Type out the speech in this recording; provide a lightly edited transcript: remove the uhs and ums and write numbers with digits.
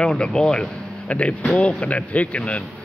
Around the ball, and they poking and picking and.